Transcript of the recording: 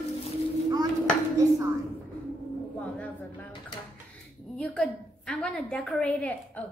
I want to put this on. Wow, that was a loud car. You could. I'm going to decorate it. Oh.